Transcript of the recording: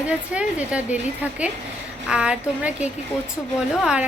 আছে যেটা ডেলি থাকে। আর তোমরা কে কী করছো বলো। আর।